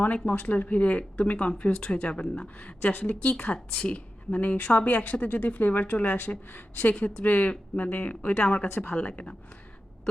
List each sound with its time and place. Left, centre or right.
0.0 s a woman's voice: left
2.2 s speech: centre
2.6 s a woman's voice: left
7.0 s a woman's voice: left
8.6 s speech: left
8.9 s a woman's voice: left